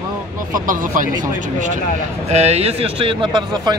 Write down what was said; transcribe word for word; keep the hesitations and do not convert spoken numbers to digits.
No, no fa- bardzo fajne są rzeczywiście. E, Jest jeszcze jedna bardzo fajna.